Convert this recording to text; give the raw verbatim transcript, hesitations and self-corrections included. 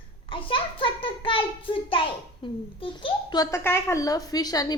अशा फटका सुटाय. ठीक आहे. तू आता काय खाल्लं? फिश आणि.